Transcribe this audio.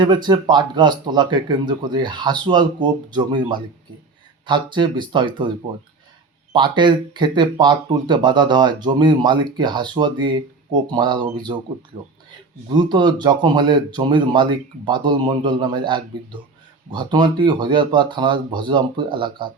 ভেবেছে পাট গাছ তোলাকে কেন্দ্র করে হাসুয়ার কোপ জমির মালিককে। থাকছে বিস্তারিত রিপোর্ট। পাটের ক্ষেতে পাট তুলতে বাধা দেওয়ায় জমির মালিককে হাসুয়া দিয়ে কোপ মারার অভিযোগ উঠল। গুরুতর জখম হলে জমির মালিক বাদল মণ্ডল নামের এক বৃদ্ধ। ঘটনাটি হরিহরপাড়া থানার ভজরামপুর এলাকার।